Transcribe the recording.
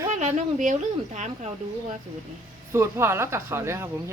ว่าแล้วน้องเบลลืมถามเขาดูว่าสูตรนี้ สูตรพ่อแล้วกับเขาเลยครับผม